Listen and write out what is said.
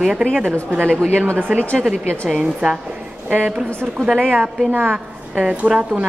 Pediatria dell'ospedale Guglielmo da Saliceto di Piacenza. Professor Cuda, lei ha appena curato una